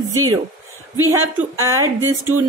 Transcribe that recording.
0. We have to add these two